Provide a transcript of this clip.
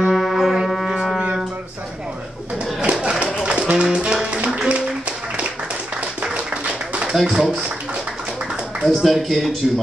Just give me about a second more. Thanks, folks. That's dedicated to my.